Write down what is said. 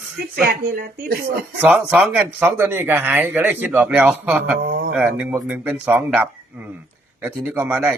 18 นี่แหละติปู่ สองกัน สองตัวนี้ก็หาย ก็เลยคิดออกแล้ว อ๋อ เออ 1 บวก 1 เป็น 2 ดับ แล้วทีนี้ก็มาได้